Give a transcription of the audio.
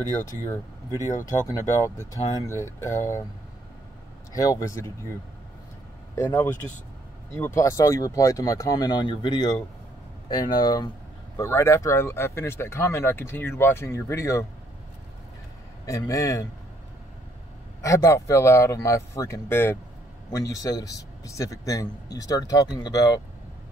Video to your video talking about the time that hell visited you, and I was just, I saw you replied to my comment on your video, and but right after I finished that comment, I continued watching your video, and man, I about fell out of my freaking bed when you said a specific thing. You started talking about